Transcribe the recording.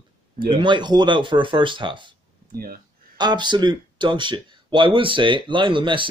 We might hold out for a first half. Yeah. Absolute dog shit. Well, I will say, Lionel Messi.